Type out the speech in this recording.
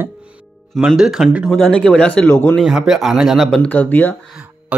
मंदिर खंडित हो जाने की वजह से लोगों ने यहाँ पे आना जाना बंद कर दिया। और